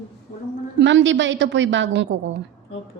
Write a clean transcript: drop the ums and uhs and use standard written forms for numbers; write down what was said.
Walang malala. Ma'am, di ba ito po'y bagong kuko? Opo.